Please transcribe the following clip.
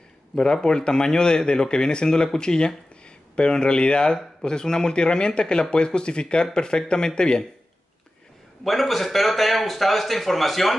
¿verdad? Por el tamaño de lo que viene siendo la cuchilla, pero en realidad pues es una multiherramienta que la puedes justificar perfectamente bien. Bueno, pues espero te haya gustado esta información.